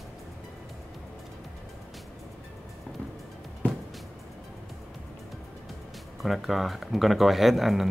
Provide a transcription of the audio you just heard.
I'm gonna go ahead and